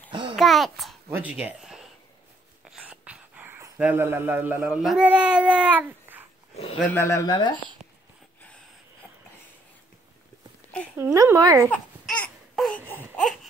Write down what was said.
Got. What'd you get? La la la la la la la. La la la la la. No more.